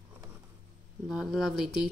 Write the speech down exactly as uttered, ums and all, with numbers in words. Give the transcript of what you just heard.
A lot of lovely detail.